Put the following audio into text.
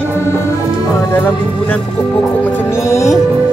Dalam rimbunan pokok-pokok macam ni.